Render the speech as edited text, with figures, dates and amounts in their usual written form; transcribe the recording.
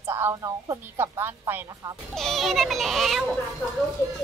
จะเอาน้องคนนี้กลับบ้านไปนะคะ เย้ได้มาแล้ว